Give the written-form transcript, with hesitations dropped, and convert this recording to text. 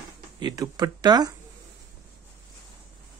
ये दुपट्टा।